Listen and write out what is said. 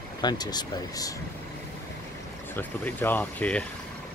Plenty of space. It's a little bit dark here.